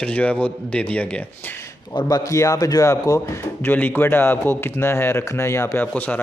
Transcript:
जो है वो दे दिया गया। और बाकी यहाँ पे जो है आपको जो लिक्विड है आपको कितना है रखना है, यहाँ पे आपको सारा।